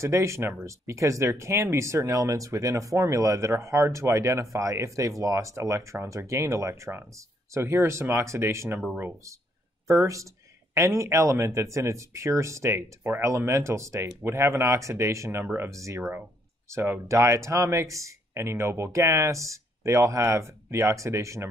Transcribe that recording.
Oxidation numbers, because there can be certain elements within a formula that are hard to identify if they've lost electrons or gained electrons. So here are some oxidation number rules. First, any element that's in its pure state or elemental state would have an oxidation number of 0. So diatomics, any noble gas, they all have the oxidation number.